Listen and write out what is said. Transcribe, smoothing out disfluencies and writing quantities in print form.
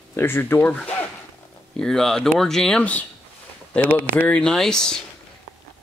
There's your door jambs. They look very nice.